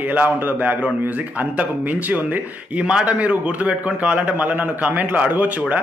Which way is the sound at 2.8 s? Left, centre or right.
Centre.